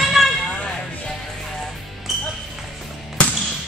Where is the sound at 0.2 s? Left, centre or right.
Centre.